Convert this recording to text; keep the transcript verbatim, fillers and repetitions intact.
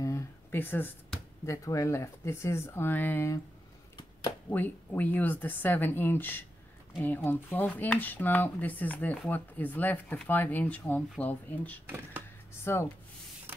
Pieces that were left. This is uh, we we used the seven inch uh, on twelve inch. Now this is the what is left, the five inch on twelve inch. So.